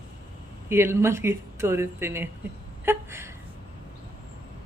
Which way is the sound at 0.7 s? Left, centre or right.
Centre.